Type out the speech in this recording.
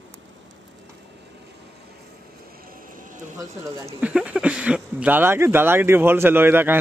ଭଲସେ ଲଗା ଟିକେ। ଦାଦାକେ ଟିକେ ଭଲସେ ଲଗେଇଦା କାଏଁ।